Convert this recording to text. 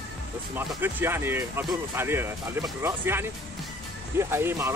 بس ما أعتقدش يعني هترقص عليها، هتعلمك الرقص يعني. دي حقيقي ما.